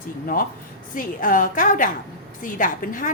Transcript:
ริงๆเนาะสี่เก้าดาบสี่ดาบเป็นห้า